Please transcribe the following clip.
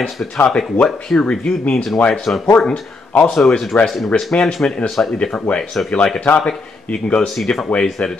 The topic, what peer-reviewed means and why it's so important, also is addressed in risk management in a slightly different way. So if you like a topic, you can go see different ways that it's